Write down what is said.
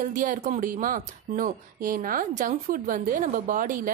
ஹெல்த்தியாக இருக்க முடியுமா? நோ. ஏன்னா ஜங்க் ஃபுட் வந்து நம்ம பாடியில்